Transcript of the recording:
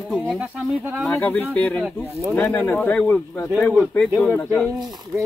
Naga will pay rent to? No, no, no. They will pay to Naga. Paying.